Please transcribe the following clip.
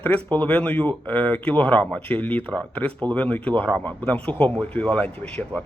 3,5 кілограма чи літра, 3,5 кілограма. Будемо в сухому еквіваленті вищитувати.